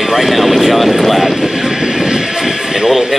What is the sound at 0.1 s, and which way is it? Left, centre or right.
A man's voice, centre.